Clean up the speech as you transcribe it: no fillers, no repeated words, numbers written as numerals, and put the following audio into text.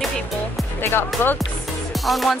People. They got books on one